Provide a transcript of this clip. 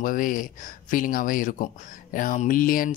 ரொம்பவே ஃபீலிங்காகவே இருக்கும். மில்லியன்ஸ்.